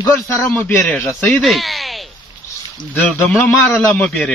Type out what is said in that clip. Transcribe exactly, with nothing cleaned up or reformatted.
ګر سره مه بیرېږه، صحیح دی؟ د د مړه ماره لا مه بیرېږه.